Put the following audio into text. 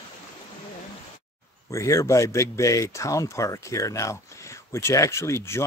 We're here by Big Bay Town Park here now, which actually